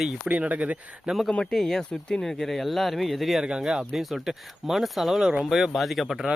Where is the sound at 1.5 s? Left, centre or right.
Centre.